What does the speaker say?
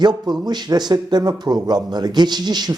Yapılmış resetleme programları, geçici şifre.